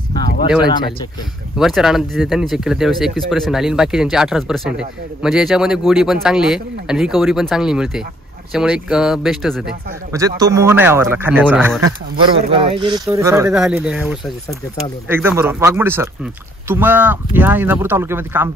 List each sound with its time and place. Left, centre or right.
1.6 s speech: centre
10.1 s speech: centre
12.4 s speech: right